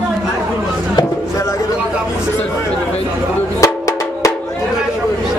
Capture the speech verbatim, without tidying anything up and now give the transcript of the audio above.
(no speech)